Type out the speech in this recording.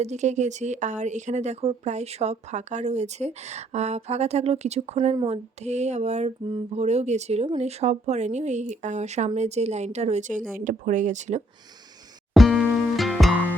দিকে গেছি। আর এখানে দেখো প্রায় সব ফাঁকা রয়েছে। ফাঁকা থাকলেও কিছুক্ষণের মধ্যে আবার ভরেও গেছিলো, মানে সব ভরেনি, ওই সামনে যে লাইনটা রয়েছে ওই লাইনটা ভরে গেছিলো।